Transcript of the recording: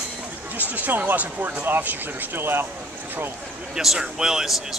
Just tell me why it's important to the officers that are still out patrolling. Yes, sir. Well, it's